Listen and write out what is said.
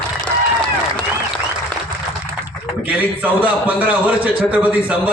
गेली 14-15 वर्ष छत्रपती संभाजी.